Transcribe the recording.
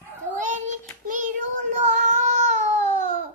Do, re, mi, lo, lo.